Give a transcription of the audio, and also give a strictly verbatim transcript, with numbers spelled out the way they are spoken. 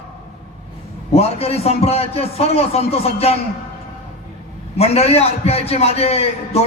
वारकरी संप्रदायाचे सर्व संत सज्जन मंडळी, आरपीआयचे माझे दोन.